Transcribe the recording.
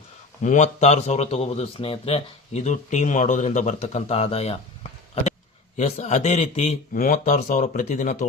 36,000 ತೊಗೋಬೋದು ಸ್ನೇಹಿತರೆ. ಇದು ಟೀಮ್ ಮಾಡೋದ್ರಿಂದ ಬರ್ತಕ್ಕಂಥ ಆದಾಯ. ಅದೇ ರೀತಿ 36,000 ಪ್ರತಿದಿನ.